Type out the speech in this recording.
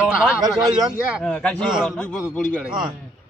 গাড়ি চালাই যান। হ্যাঁ, গাড়ি চালাই যান। বিপদত পড়ি বেড়াই। হ্যাঁ।